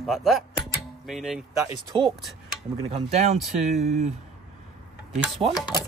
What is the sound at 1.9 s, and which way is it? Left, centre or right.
Speech, centre.